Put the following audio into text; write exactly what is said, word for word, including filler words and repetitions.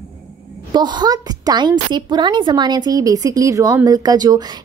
बहुत टाइम से, पुराने ज़माने से ही basically raw milk का जो।